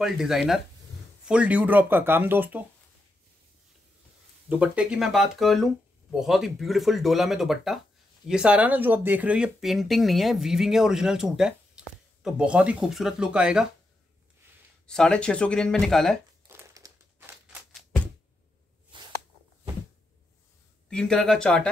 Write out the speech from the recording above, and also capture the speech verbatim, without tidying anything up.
Designer full dew drop का काम दोस्तों। दुपट्टे की मैं बात कर लूं, बहुत ही ब्यूटीफुल डोला में दुपट्टा। ये सारा ना जो आप देख रहे हो ये पेंटिंग नहीं है, वीविंग है, ओरिजिनल सूट है, तो बहुत ही खूबसूरत लुक आएगा। साढ़े छह सौ की रेंज में निकाला है। तीन कलर का चार्ट है।